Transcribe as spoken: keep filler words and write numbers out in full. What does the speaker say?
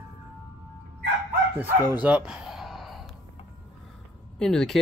This goes up into the cage.